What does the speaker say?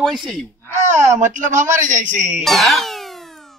वैसे ही. हाँ, मतलब हमारे जैसे. हाँ?